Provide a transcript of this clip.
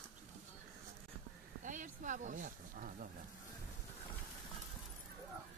Dajesz, Sławosz. Ale jak to? Aha, dobra.